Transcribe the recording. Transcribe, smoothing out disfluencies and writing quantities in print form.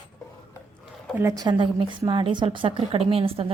ಎಲ್ಲ ಚೆಂದಾಗಿ ಮಿಕ್ಸ್ ಮಾಡಿ ಸ್ವಲ್ಪ ಸಕ್ಕರೆ ಕಡಿಮೆ ಅನ್ನಿಸ್ತಂದ್ರೆ.